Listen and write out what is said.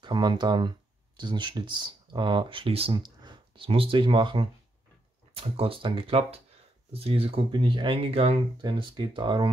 Kann man dann diesen Schlitz schließen. Das musste ich machen. Hat Gott sei Dank geklappt. Das Risiko bin ich eingegangen, denn es geht darum,